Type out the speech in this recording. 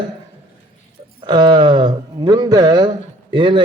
ಮುಂದೆ ಏನ.